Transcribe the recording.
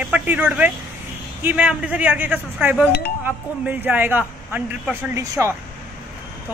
पट्टी रोड पे कि मैं अमृतसरी आरके का सब्सक्राइबर हूँ, आपको मिल जाएगा 100% श्योर। तो।